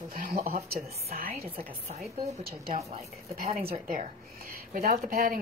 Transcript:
A little off to the side. It's like a side boob, which I don't like. The padding's right there. Without the padding,